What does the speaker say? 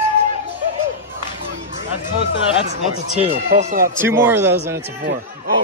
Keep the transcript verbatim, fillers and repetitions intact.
That's close enough. That's, that's a two. Close enough. Two more of those and it's a four. Oh.